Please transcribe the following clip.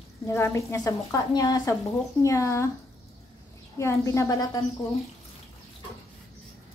Ginagamit niya sa mukha niya, sa buhok niya. Yan, binabalatan ko.